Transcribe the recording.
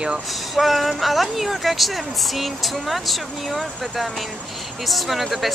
Well, I love New York. I actually haven't seen too much of New York, but I mean, it's one of the best.